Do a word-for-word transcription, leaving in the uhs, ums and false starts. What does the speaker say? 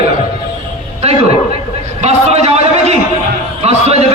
তাই তো? বাস্তবে যাওয়া যাবে কি? বাস্তবে যেতে।